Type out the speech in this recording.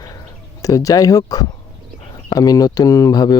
তো যাই হোক, আমি নতুনভাবে।